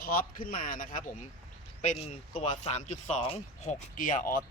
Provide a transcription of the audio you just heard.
ท็อปขึ้นมานะครับผมเป็นตัว 3.2 6 เกียร์ออ